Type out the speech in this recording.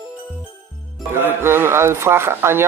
Vraag aan jou.